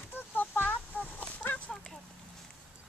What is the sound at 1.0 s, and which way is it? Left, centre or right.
Chicken, left.